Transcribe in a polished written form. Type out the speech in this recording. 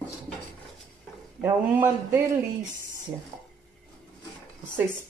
É uma delícia. Vocês